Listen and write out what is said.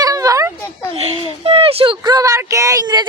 শুক্রবারকে ইংরেজি।